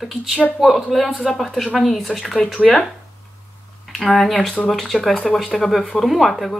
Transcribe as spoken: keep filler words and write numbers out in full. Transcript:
Taki ciepły, otulający zapach też wanilii, coś tutaj czuję. Nie wiem, czy to zobaczycie, jaka jest to właśnie taka formuła tego.